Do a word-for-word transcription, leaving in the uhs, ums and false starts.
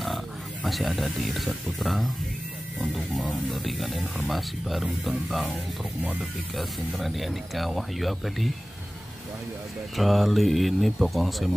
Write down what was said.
Masih ada di Irsyad Putra untuk memberikan informasi baru tentang truk modifikasi Randy Andika Wahyu Abadi. Kali ini bokong.